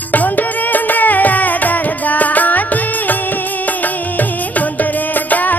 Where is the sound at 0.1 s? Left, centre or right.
Left.